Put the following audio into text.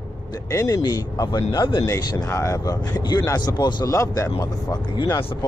The enemy of another nation, however, you're not supposed to love that motherfucker. You're not supposed